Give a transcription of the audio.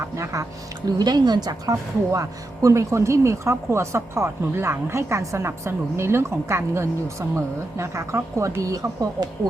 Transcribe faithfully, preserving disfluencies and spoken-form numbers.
นะคะ หรือได้เงินจากครอบครัว คุณเป็นคนที่มีครอบครัว support หนุนหลังให้การสนับสนุนในเรื่องของการเงินอยู่เสมอนะคะ ครอบครัวดี ครอบครัวอบอุ่น